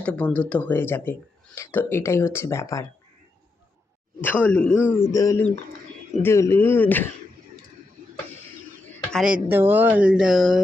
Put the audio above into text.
বন্ধুত্ব হয়ে যাবে। তো এটাই হচ্ছে ব্যাপার। ধলু দলু দুলু, আরে দোল দোল।